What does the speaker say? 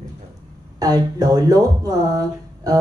Đội lốt.